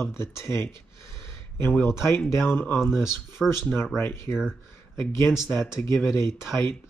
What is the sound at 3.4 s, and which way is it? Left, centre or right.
Speech, centre.